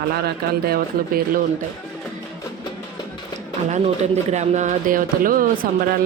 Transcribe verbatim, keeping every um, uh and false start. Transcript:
రకాల దేవతల పేర్లు ఉంటాయి. అలా నూట ఎనిమిది గ్రామ దేవతలు సంబరాలు.